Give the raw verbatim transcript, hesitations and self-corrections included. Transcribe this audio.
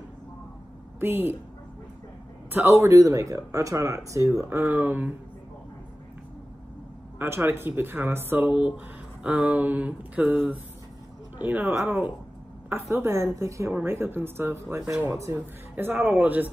be, to overdo the makeup. I try not to. Um, I try to keep it kind of subtle, um, because, you know, I don't, I feel bad if they can't wear makeup and stuff like they want to. And so I don't want to just